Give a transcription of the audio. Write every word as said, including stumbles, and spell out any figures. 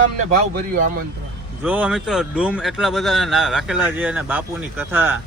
અમને ભાવભર્યું આમંત્રણ. જો મિત્રો, ડૂમ એટલા બધા ના- રાખેલા છે અને બાપુની કથા.